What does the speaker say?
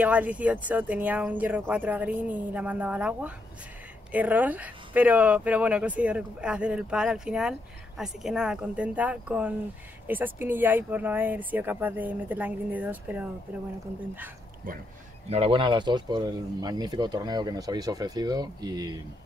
Llegó al 18, tenía un hierro 4 a green y la mandaba al agua. Error, pero bueno, he conseguido hacer el par al final, así que nada, contenta con esa espinilla ahí por no haber sido capaz de meterla en green de 2, pero bueno, contenta. Bueno, enhorabuena a las dos por el magnífico torneo que nos habéis ofrecido y